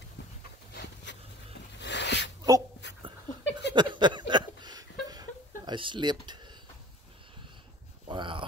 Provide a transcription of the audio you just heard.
Oh! I slipped. Wow.